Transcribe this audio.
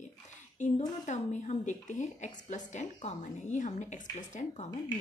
इन दोनों टर्म में हम देखते हैं x plus 10 common है, ये हमने x plus 10 common.